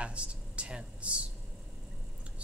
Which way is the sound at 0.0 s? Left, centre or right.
Centre.